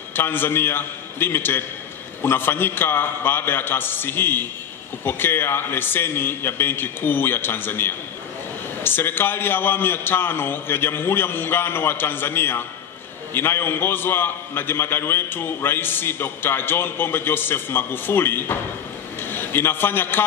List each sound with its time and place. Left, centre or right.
0.1 s a man's voice: left